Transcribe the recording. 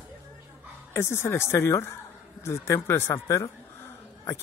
Este es el exterior del templo de San Pedro. Aquí.